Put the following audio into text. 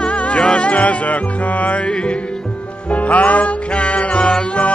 Just as a kite, how can our love?